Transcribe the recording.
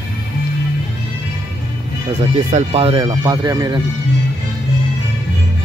Pues aquí está el padre de la patria, miren.